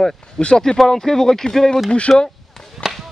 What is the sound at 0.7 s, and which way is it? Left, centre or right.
Speech, centre.